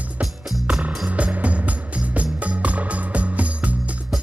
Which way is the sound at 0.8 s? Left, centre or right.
Right.